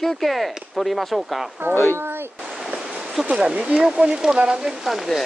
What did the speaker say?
休憩取りましょうか。はい。ちょっとじゃあ右横にこう並んでいく感じで。